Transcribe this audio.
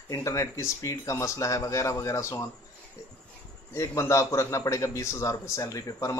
Internet की speed का मसला है, वगैरह वगैरह सो ऑन। एक बंदा आपको रखना पड़ेगा 20,000 रुपये सैलरी पे पर।